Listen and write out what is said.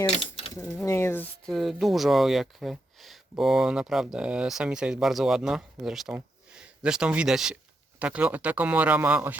jest dużo, bo naprawdę samica jest bardzo ładna. Zresztą widać, ta komora ma